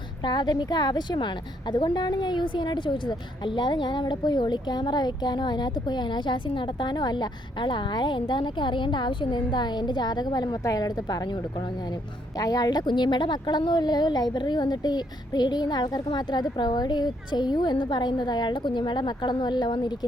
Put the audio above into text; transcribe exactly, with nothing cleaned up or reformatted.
പ്രാഥമിക ആവശ്യമാണ്. അതുകൊണ്ടാണ് ഞാൻ യൂസ് ചെയ്യാനായിട്ട് ചോദിച്ചത്. അല്ലാതെ ഞാൻ അവിടെ പോയി ഒളി ക്യാമറ വെക്കാനോ അതിനകത്ത് പോയി അനാശാസ്യം നടത്താനോ അല്ല. അയാൾ ആരാ എന്താണെന്നൊക്കെ അറിയേണ്ട ആവശ്യം എന്താ? എന്റെ ജാതക ഫലം മൊത്തം അയാളുടെ അടുത്ത് പറഞ്ഞു കൊടുക്കണോ ഞാൻ? അയാളുടെ കുഞ്ഞമ്മയുടെ മക്കളൊന്നും അല്ലല്ലോ ലൈബ്രറി വന്നിട്ട് റീഡ് ചെയ്യുന്ന ആൾക്കാർക്ക് മാത്രമേ അത് പ്രൊവൈഡ് ചെയ്യൂ എന്ന് പറയുന്നത്. അയാളുടെ കുഞ്ഞമ്മയുടെ മക്കളൊന്നും അല്ലല്ലോ വന്നിരിക്കുന്നത്.